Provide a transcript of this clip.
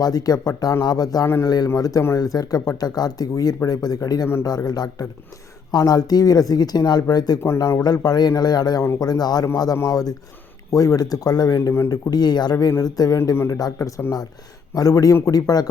பாதிக்கப்பட்டான். ஆபத்தான நிலையில் மருத்துவமனையில் சேர்க்கப்பட்ட கார்த்திக் உயிர் பிழைப்பது கடினம் என்றார்கள் டாக்டர். ஆனால் தீவிர சிகிச்சையினால் பிழைத்துக் கொண்டான். உடல் பழைய நிலை அடைய அவன் குறைந்த 6 மாதமாவது ஓய்வெடுத்துக் கொள்ள வேண்டும் என்று, குடியை அறவே நிறுத்த வேண்டும் என்று டாக்டர் சொன்னார். மறுபடியும் குடிப்பழக்கம்.